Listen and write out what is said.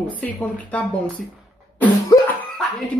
Não sei quando que tá bom. Se... Gente,